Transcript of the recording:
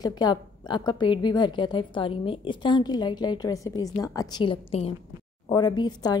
मतलब कि आपका पेट भी भर गया था इफ्तारी में। इस तरह की light light recipes ना अच्छी लगती हैं। और अभी इफ्तारी।